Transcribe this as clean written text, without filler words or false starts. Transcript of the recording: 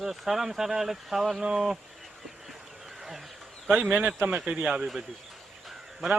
સારામાં સારા અડદ ખાવાનો કઈ મહેનત તમે કરી આવી બધી, બરાબર?